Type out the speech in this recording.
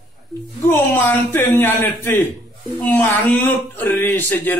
Gumantinnyané té manut ri sajeroning